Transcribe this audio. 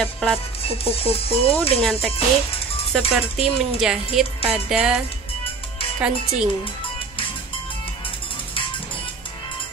Plat kupu-kupu dengan teknik seperti menjahit pada kancing.